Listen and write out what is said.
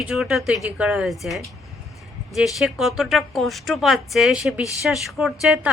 ভিডিওটা তৈরি করা হয়েছে যে সে কতটা কষ্ট পাচ্ছে, সে বিশ্বাস করছে।